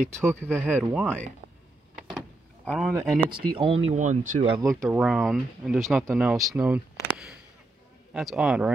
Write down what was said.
They took the head. Why? I don't know. And it's the only one too. I've looked around and there's nothing else. No. That's odd, right?